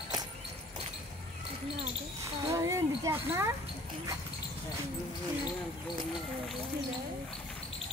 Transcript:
ఏంది చేస్తున్నా?